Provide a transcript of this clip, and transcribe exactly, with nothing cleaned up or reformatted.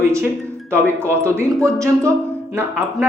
রয়েছে। তবে কতদিন পর্যন্ত না আপনার।